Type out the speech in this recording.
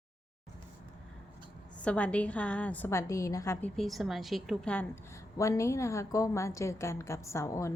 สวัสดีค่ะ สวัสดีนะคะพี่ๆสมาชิกทุกท่าน วันนี้นะคะก็มาเจอกันกับสาวโอน